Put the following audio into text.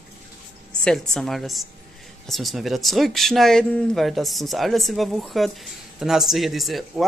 Seltsam alles. Das müssen wir wieder zurückschneiden, weil das sonst alles überwuchert. Dann hast du hier diese